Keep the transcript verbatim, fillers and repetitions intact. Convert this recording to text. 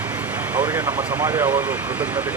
ಅವರಿಗೆ ನಮ್ಮ ಸಮಾಜ ಯಾವಾಗಲೂ ಕೃತಜ್ಞತೆ.